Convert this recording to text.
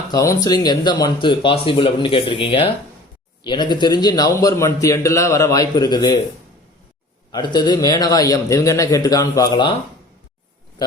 Counselling எந்த month possible அப்படின்னு கேட்டிருக்கீங்க. எனக்கு தெரிஞ்சு நவம்பர் மந்த் எண்டில் வர வாய்ப்பு இருக்குது. அடுத்தது மேனகா எம், இவங்க என்ன கேட்டிருக்காங்கன்னு பார்க்கலாம்.